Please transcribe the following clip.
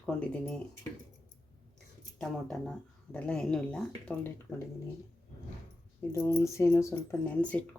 ಇಟ್ಕೊಂಡಿದ್ದೀನಿ ಟೊಮೊಟೊನ, ಅದೆಲ್ಲ ಏನೂ ಇಲ್ಲ, ತೊಳೆದಿಟ್ಕೊಂಡಿದ್ದೀನಿ. ಇದು ಹುಣಸೆನೂ ಸ್ವಲ್ಪ ನೆನೆಸಿಟ್ಕೊಂಡು.